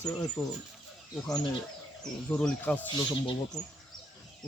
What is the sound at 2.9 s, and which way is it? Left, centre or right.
Speech, left.